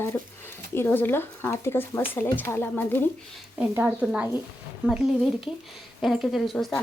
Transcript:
ఈ రోజుల్లో ఆర్థిక సమస్యలే చాలామందిని వెంటాడుతున్నాయి. మళ్ళీ వీరికి వెనక్కి తిరిగి చూస్తే.